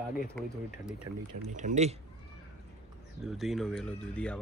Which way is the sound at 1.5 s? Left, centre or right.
Right.